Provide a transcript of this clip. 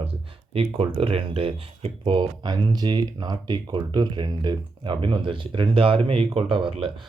Equal to 2. இப்போது 5 not equal to 2 அப்படின்னு வந்துருச்சு. ரெண்டு ஆறுமே ஈக்குவல்ட்டாக வரல.